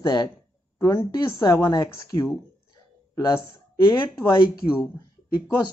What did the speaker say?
That 27x cube plus 8y cube equals.